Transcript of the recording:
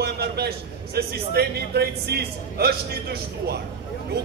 E merr vesh se sistemi i drejtësisë është i dështuar. Nuk.